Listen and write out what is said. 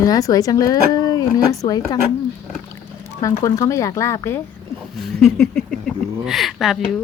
เนื้อสวยจังเลย เนื้อสวยจัง บางคนเขาไม่อยากลาบเด้ อยู่ ลาบอยู่